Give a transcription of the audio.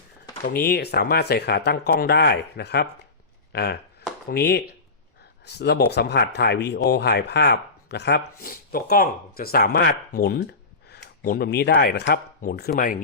ตรงนี้สามารถใส่ขาตั้งกล้องได้นะครับ ตรงนี้ ระบบสัมผัสถ่ายวิดีโอถ่ายภาพนะครับ ตัวกล้องจะสามารถหมุน หมุนแบบนี้ได้นะครับ หมุนขึ้นมาอย่าง